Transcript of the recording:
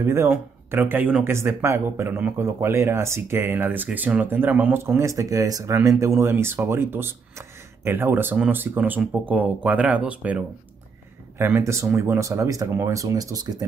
Video. Creo que hay uno que es de pago, pero no me acuerdo cuál era, así que en la descripción lo tendrán. Vamos con este que es realmente uno de mis favoritos. El Aura son unos iconos un poco cuadrados, pero realmente son muy buenos a la vista. Como ven, son estos que